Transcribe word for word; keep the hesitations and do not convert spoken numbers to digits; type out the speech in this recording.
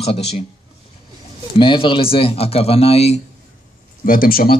חדשים. מעבר לזה, הכוונה היא, ואתם שמעתם